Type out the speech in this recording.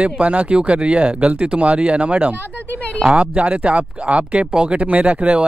पना क्यों कर रही है? गलती तुम्हारी है ना मैडम। क्या गलती मेरी है? आप जा रहे थे, आपके पॉकेट में रख रहे हो।